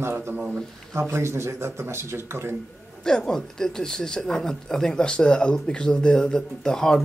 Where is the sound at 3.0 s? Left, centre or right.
Centre.